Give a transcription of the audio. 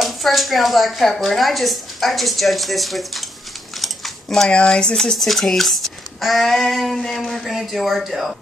Fresh ground black pepper, and I just judge this with my eyes. This is to taste. And then we're going to do our dill.